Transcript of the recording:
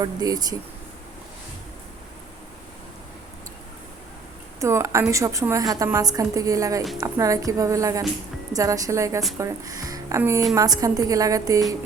দিয়েছি। তো আমি সব সময় হাতা মাঝখান থেকেই লাগাই, আপনারা কিভাবে লাগান যারা সেলাই কাজ করেন? আমি মাঝখান থেকে লাগাতেই।